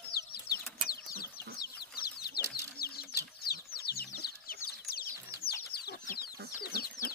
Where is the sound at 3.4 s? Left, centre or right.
Left.